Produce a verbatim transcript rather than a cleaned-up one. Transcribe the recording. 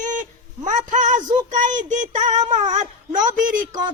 মাথা ঝুঁকাই দিতাম আর নবীর।